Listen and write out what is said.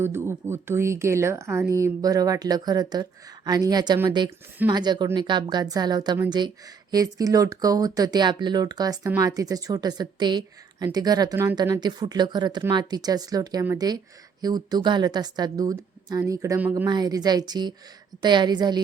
दूध उतूही गेलं आणि बरं वाटलं खरं तर. आणि ह्याच्यामध्ये माझ्याकडून एक अपघात झाला होता, म्हणजे हेच की लोटकं होतं ते, आपलं लोटकं असतं मातीचं छोटंसं ते, आणि ते घरातून आणताना ते फुटलं. खरं तर मातीच्याच लोटक्यामध्ये हे उत्तू घालत असतात दूध. आणि इकडं मग माहेरी जायची तयारी झाली.